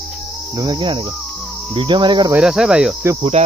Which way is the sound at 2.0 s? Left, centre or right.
Right.